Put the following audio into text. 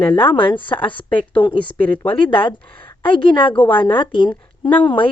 Kinalaman sa aspektong espiritualidad ay ginagawa natin ng may